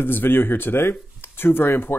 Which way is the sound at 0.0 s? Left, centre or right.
Left.